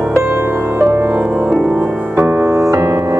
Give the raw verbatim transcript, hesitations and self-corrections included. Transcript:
(no speech)